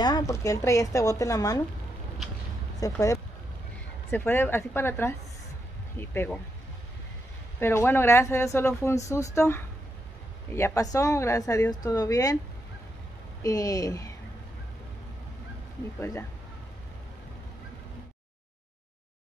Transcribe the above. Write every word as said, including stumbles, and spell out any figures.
Porque él traía este bote en la mano. Se fue de, se fue de, así para atrás y pegó. Pero bueno, gracias a Dios solo fue un susto. Y ya pasó, gracias a Dios todo bien. Y, y pues ya.